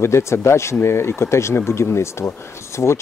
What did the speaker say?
Ведеться дачне і котеджне будівництво. Свого